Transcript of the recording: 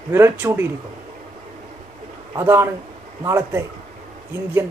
വിരൽ ചൂണ്ടിയിരിക്കുന്നു. അതാണ് നാളത്തെ ഇന്ത്യൻ.